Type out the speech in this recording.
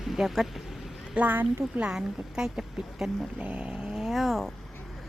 เดี๋ยวก็ ร้านทุกร้านก็ใกล้จะปิดกันหมดแล้ว